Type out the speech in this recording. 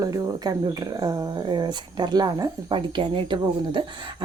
ഒരു കമ്പ്യൂട്ടർ സെൻറ്ററിലാണ് പഠിക്കാനായിട്ട് പോകുന്നത്.